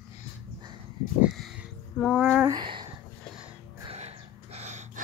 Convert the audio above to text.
More.